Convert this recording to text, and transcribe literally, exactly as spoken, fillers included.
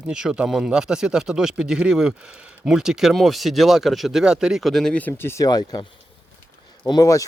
Нічого там, он, автосвіт, автодощ, підігріви, мультикермо, всі діла. Короче, дев'ятий рік, один і вісім T S I. Омивач.